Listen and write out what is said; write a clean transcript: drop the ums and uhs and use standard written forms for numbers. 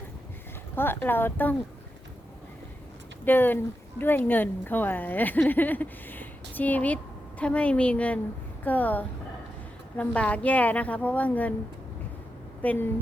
เพราะเราต้องเดินด้วยเงินเข้ามา ชีวิตถ้าไม่มีเงินก็ลำบากแย่นะคะ เพราะว่าเงินเป็น